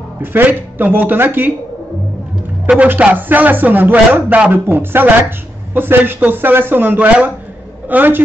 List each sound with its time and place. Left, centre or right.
0.2 s a man's voice: right
2.9 s a man's voice: right